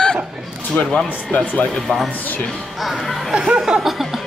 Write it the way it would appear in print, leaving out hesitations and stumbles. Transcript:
Two at once, that's like advanced shit.